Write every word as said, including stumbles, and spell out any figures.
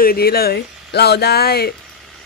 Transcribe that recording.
คือนี้เลย เราได้